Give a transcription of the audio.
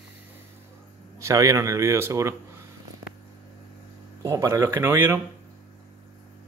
Ya vieron el video seguro. Como para los que no vieron.